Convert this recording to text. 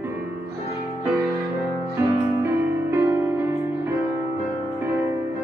(no speech)